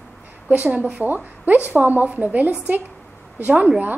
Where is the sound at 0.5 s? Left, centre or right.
Right.